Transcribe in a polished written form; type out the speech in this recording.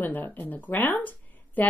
in the ground. That